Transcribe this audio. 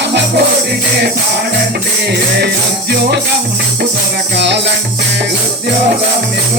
రామకోటినే పాడండి. ఉద్యోగం నీకు దొరకాలంటే, ఉద్యోగం నీకు.